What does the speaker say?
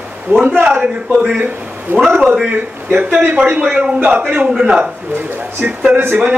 ஒன்றாக நிற்பது, உணர்வது, எத்தனை படிமுறைகள் உண்டு அத்தனை உண்டுனார் சித்தர்.